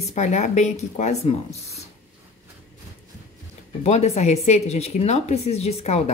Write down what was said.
Espalhar bem aqui com as mãos. O bom dessa receita, gente, é que não precisa de escaldar.